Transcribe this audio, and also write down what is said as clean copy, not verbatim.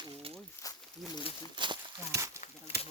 โอ้ยนี่มึงดูสิ จ้า ยัง